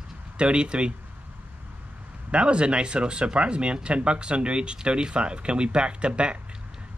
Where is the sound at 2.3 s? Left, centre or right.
Right.